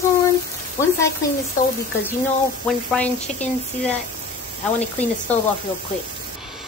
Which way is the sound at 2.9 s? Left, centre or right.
Centre.